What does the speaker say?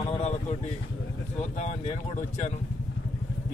మనవరాలతోటి చూద్దామని నేను కూడా వచ్చాను.